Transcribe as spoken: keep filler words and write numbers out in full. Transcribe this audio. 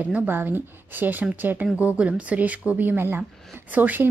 ഭാവനി. ശേഷം ചേട്ടൻ ഗോകുലും സുരേഷ് ഗോപിയുമെല്ലാം സോഷ്യൽ.